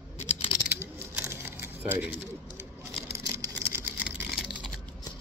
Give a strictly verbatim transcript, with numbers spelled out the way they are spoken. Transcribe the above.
Thirteen.